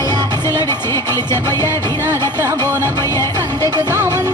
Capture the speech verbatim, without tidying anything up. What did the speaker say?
விசிலடிச்சு கிழிச்ச பையன், வீணாகத்தான் போன பையன். சந்தைக்கு தான்.